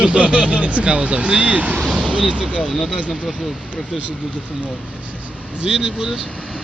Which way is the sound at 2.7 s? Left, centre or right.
Centre.